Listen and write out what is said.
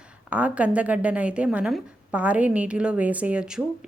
ఆ కందగడ్డనైతే మనం పారే నీటిలో వేసేయచ్చు.